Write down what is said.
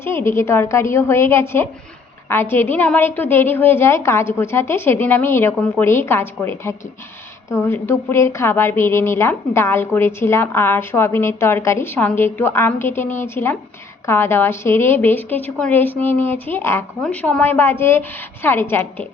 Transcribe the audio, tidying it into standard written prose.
এদিকে তরকারিও হয়ে গেছে। আর যেদিন আমার একটু দেরি হয়ে যায় কাজ গোছাতে, সেদিন আমি এরকম করেই কাজ করে থাকি। তো দুপুরের খাবার বেড়ে নিলাম, ডাল করেছিলাম আর সোয়াবিনের তরকারি, সঙ্গে একটু আম কেটে নিয়েছিলাম। খাওয়া দাওয়া সেরে বেশ কিছুক্ষণ রেস্ট নিয়ে নিয়েছি। এখন সময় বাজে 4:30।